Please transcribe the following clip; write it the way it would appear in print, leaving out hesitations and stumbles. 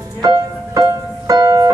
(no speech)